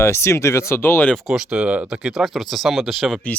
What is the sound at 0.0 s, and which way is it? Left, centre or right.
Speech, left.